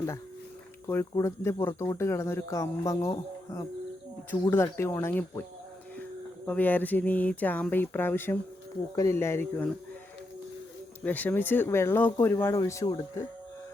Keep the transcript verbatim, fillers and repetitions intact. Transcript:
എന്താ കോഴിക്കൂടിന്റെ പുറത്തോട്ട് കിടന്നൊരു കമ്പങ്ങോ ചൂട് തട്ടി ഉണങ്ങിപ്പോയി. അപ്പോൾ വിചാരിച്ച് ഇനി ഈ ചാമ്പ ഈ പ്രാവശ്യം പൂക്കലില്ലായിരിക്കുമെന്ന് വിഷമിച്ച് വെള്ളമൊക്കെ ഒരുപാട് ഒഴിച്ചു കൊടുത്ത്.